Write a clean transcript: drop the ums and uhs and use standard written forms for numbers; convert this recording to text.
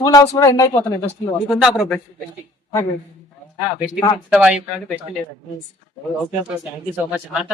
School house కూడా end అయిపోతున్నాయి best. మీకుందా bro best? Best best లేదు. Okay bro, thank you so much.